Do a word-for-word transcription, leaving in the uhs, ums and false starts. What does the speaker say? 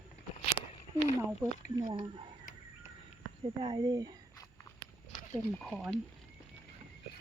อู้เน่าเบิดพี่น้อง เสียดายเด้ เต็มขอน